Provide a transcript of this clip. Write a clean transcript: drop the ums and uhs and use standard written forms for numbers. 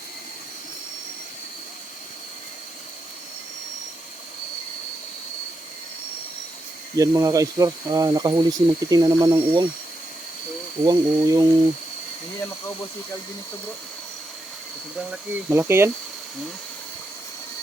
Yan mga ka-explore, nakahuli si Mang Kiting na naman ng uwang. So, Uwang o yung hindi na makaubos si Calvin ito, bro. Sobrang laki. Malaki yan. Hmm.